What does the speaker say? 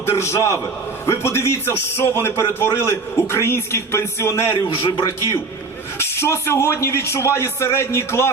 Держави. Ви подивіться, в що вони перетворили українських пенсіонерів, жебраків. Що сьогодні відчуває середній клас?